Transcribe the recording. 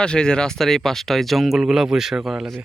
এই যে রাস্তার এই পাশটা, এই জঙ্গলগুলো পরিষ্কার করা লাগে।